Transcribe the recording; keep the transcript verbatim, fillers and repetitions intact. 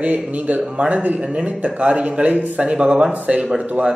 நீங்கள் மனதில் நினைத்த காரியங்களை சனி பகவான் செயல்படுத்துவார்.